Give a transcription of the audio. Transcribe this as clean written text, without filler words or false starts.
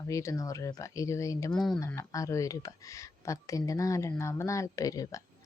200 രൂപ. 20-ന്റെ മൂന്നെണ്ണം 60 രൂപ. 10-ന്റെ നാലെണ്ണം ആകുമ്പോൾ 40 രൂപ.